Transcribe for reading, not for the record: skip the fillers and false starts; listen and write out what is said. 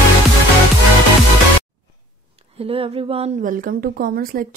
Hello everyone, welcome to Commerce Lecture.